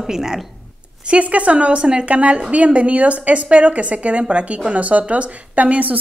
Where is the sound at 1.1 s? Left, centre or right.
Right.